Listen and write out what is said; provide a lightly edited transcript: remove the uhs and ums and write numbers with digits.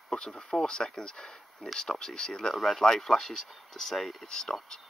Button for 4 seconds and it stops it. You see a little red light flashes to say it's stopped.